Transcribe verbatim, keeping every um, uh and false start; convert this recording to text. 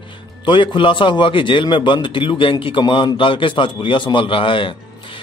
तो ये खुलासा हुआ कि जेल में बंद टिल्लू गैंग की कमान राकेश ताजपुरिया संभाल रहा है।